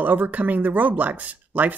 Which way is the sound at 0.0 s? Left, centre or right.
Right.